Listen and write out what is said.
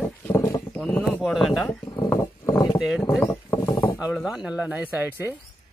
ஒன்றும் போட வேண்டாம். இதை எடுத்து அவ்வளோதான், நல்லா நைஸ் ஆகிடுச்சு.